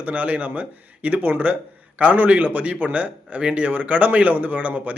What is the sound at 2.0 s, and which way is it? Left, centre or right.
A man's voice, right.